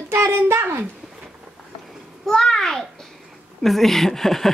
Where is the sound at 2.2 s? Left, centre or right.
Centre.